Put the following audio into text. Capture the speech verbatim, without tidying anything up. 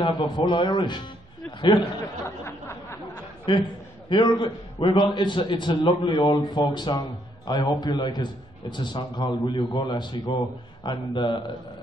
Have a full Irish. Here, here, here we go. We're going. It's a, it's a lovely old folk song. I hope you like it. It's a song called "Will You Go, Lassie Go?" And uh,